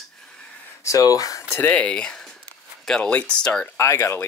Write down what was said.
So today, got a late start. I got a late